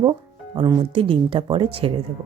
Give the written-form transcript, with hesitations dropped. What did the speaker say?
ওর মধ্যে ডিমটা পরে ছেড়ে দেবো।